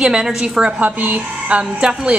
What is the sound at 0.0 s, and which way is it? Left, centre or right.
Speech, centre.